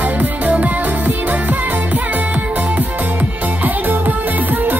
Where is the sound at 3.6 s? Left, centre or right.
Right.